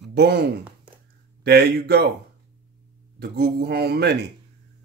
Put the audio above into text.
Boom. There you go. The Google Home Mini.